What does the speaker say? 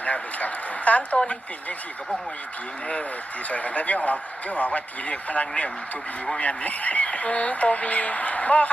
นะเป็นสามตัว สามตัวนี่ มันเป็นจังซี่ก็บ่ฮู้อีตี เออตีซอยกันได้ เดี๋ยวออกว่าตีเลขฝรั่งเนี่ยมันตัวบีบ่แม่นนี่ ตัวบีบ่